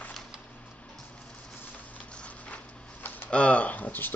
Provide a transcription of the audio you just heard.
That's a